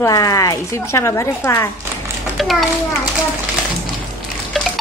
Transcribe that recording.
Fly. You become a butterfly.